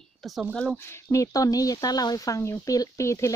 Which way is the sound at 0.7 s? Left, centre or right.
Left.